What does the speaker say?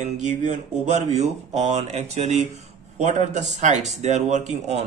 Can give you an overview on actually what are the sites they are working on.